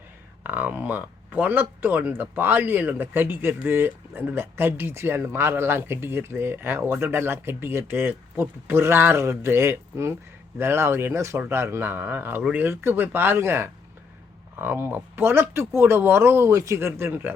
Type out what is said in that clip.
ஆமாம், பணத்தோட இந்த பாலியல் அந்த கடிக்கிறது, அந்த கடிச்சு அந்த மாரெல்லாம் கட்டிக்கிறது, உதடெல்லாம் கட்டிக்கிறது, போட்டு பிறாடுறது, இதெல்லாம் அவர் என்ன சொல்கிறாருன்னா, அவருடைய இருக்க போய் பாருங்கள். ஆமாம், பணத்து கூட உறவு வச்சுக்கிறதுன்றார்.